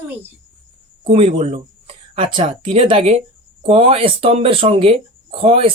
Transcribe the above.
কুমির বলল। আচ্ছা, তিনের দাগে ক স্তম্ভের সঙ্গে খ।